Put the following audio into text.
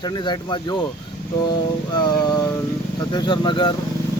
પાછળની સાઈડમાં જુઓ તો સત્યેશ્વર નગર.